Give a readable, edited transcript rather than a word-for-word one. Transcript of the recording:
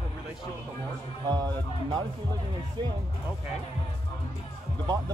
A relationship with the Lord? Not if you're living in sin. Okay. The